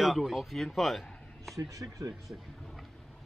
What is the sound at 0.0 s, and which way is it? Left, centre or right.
Speech, centre.